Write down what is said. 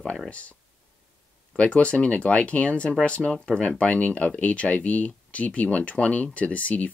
Virus. Glycosaminoglycans in breast milk prevent binding of HIV gp120 to the CD4